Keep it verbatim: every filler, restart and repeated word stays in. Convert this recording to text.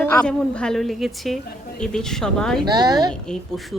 যেমন ভালো লেগেছে এদের সবাইকে নিয়ে এই পশু।